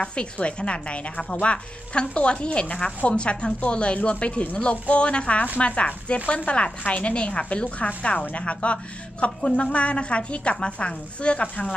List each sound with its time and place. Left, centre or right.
0.0 s a woman's voice: left